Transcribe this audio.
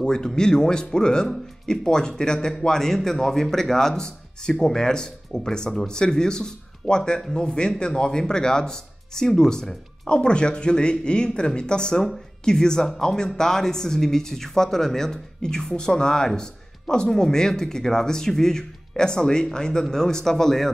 8 milhões por ano e pode ter até 49 empregados, se comércio ou prestador de serviços, ou até 99 empregados, se indústria. Há um projeto de lei em tramitação que visa aumentar esses limites de faturamento e de funcionários, mas no momento em que gravo este vídeo, essa lei ainda não está valendo.